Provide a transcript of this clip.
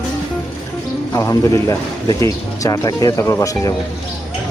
আলহামদুলিল্লাহ, দেখি চাটা খেয়ে তারপর বাসায় যাব।